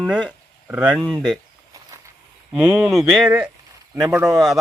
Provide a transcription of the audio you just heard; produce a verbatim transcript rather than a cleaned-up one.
ஒன்று, ரெண்டு, மூணு பேர் நெமடோ.